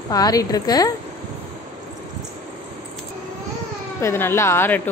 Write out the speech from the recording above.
ஆறிட்டுருக்கு. இப்போ இது நல்லா ஆறட்டும்.